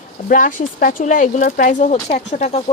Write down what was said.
Brush, spatula, এগুলোর প্রাইসও হচ্ছে 100 টাকা করে।